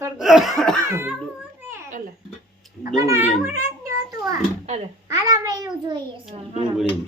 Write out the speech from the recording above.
અલે. ડુંગળી. અલે. આરા મેલું જોઈએ છે. ડુંગળી.